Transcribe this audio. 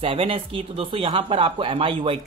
7S की, तो दोस्तों यहाँ पर आपको MIUI